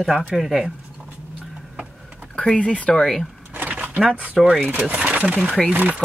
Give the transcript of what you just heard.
The doctor today. Crazy story. Not story, just something crazy is